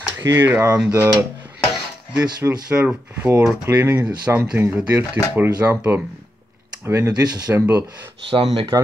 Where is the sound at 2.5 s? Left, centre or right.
Centre.